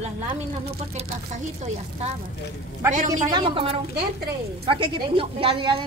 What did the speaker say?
Las láminas no, porque el cascajito ya estaba. ¿Va que pasamos, camarón? Dentro. ¿Va que no, ya.